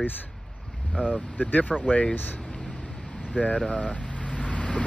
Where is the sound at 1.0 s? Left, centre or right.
Right.